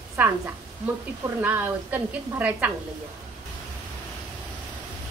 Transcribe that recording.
सांजा, मग ती पूर्ण कणकीत भराय चांगलं येत.